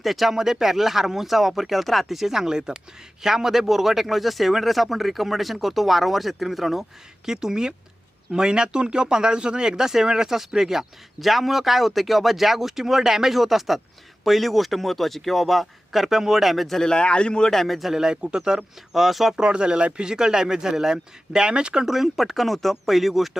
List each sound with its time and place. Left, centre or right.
0.0 s speech: centre
7.3 s speech: centre
16.8 s a man's voice: left
17.5 s speech: centre
17.9 s a man's voice: centre
18.9 s speech: centre
19.4 s a man's voice: right
21.9 s speech: centre